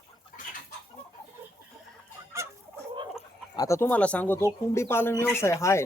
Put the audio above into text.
आता तुम्हाला सांगतो, कोंबडी पालन व्यवसाय हा आहे.